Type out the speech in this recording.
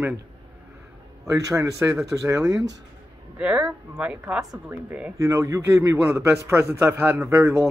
Are you trying to say that there's aliens? There might possibly be. You know, you gave me one of the best presents I've had in a very long